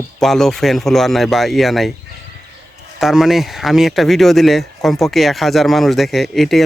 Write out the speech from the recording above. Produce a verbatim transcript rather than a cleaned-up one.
ভালো fan follower নাই বা ইয়া নাই। তার মানে আমি একটা ভিডিও দিলে কমপক্ষে এক হাজার মানুষ দেখে, এটাই।